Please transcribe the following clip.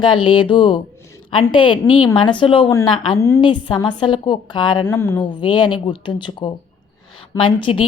లేదు అంటే నీ మనసులో ఉన్న అన్ని సమస్యలకు కారణం నువ్వే అని గుర్తుంచుకో. మంచిది.